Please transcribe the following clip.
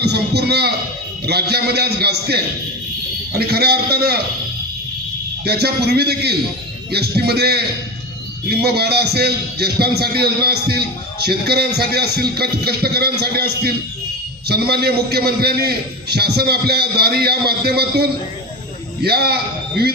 संपूर्ण राज्यामध्ये आज गाजते आणि खऱ्या अर्थानं त्याच्या पूर्वी देखील एसटीमध्ये निम्म भाडं असेल, ज्येष्ठांसाठी योजना असतील, शेतकऱ्यांसाठी असतील, कष्टकऱ्यांसाठी असतील, सन्माननीय मुख्यमंत्र्यांनी शासन आपल्या दारी या माध्यमातून या विविध.